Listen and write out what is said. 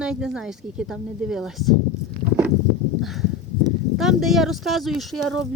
Навіть не знаю, скільки там, не дивилась. Там, де я розказую, що я роблю.